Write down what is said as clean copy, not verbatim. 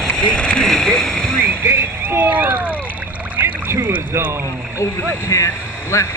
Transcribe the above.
Gate 2, gate 3, gate 4, into a zone. Over the tent, left.